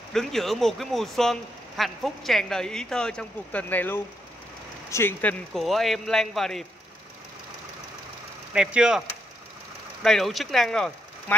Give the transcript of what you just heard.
Đứng giữa một cái mùa xuân hạnh phúc tràn đầy ý thơ trong cuộc tình này luôn. Chuyện tình của em Lan và Điệp. Đẹp chưa? Đầy đủ chức năng rồi. Máy.